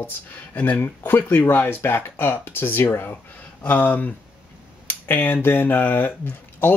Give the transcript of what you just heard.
And then quickly rise back up to zero. And then all